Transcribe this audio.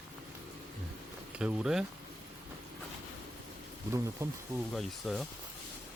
네, 개울에 무동력 펌프가 있어요.